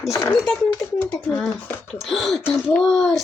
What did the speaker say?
Не так, не так, не так, не так. Тут. Набор.